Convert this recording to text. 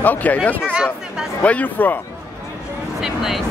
Okay, that's what's up. Where you from? Same place.